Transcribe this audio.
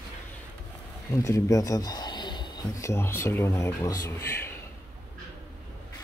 Вот, ребята, это соленая глазурь.